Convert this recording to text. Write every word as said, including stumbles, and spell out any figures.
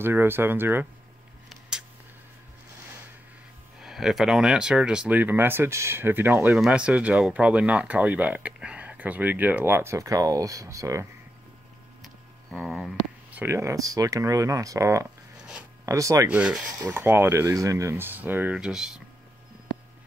Zero seven zero. If I don't answer, just leave a message. If you don't leave a message, I will probably not call you back because we get lots of calls. So, um, so yeah, that's looking really nice. I, I just like the, the quality of these engines. They're just